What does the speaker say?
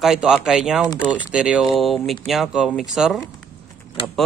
Itu Akai-nya untuk stereo mic-nya ke mixer. Dapat.